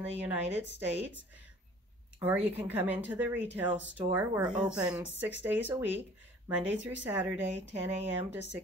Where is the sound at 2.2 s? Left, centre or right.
Centre.